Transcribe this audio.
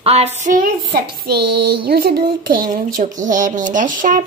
और फिर सबसे यूजेबल थिंग जो कि है मेरा शार्प।